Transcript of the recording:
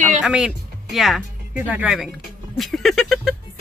I mean, yeah, he's not driving.